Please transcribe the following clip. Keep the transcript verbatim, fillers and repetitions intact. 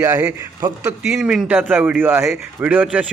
आहे. फक्त तीन मिनिटाचा व्हिडिओ आहे. व्हिडिओच्या.